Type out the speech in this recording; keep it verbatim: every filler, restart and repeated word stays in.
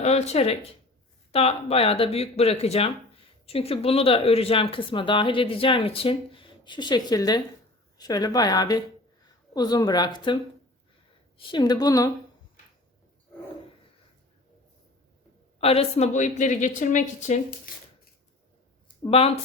Ölçerek daha bayağı da büyük bırakacağım. Çünkü bunu da öreceğim kısma dahil edeceğim için şu şekilde şöyle bayağı bir uzun bıraktım. Şimdi bunu arasına bu ipleri geçirmek için bant.